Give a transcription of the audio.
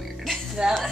Weird. That.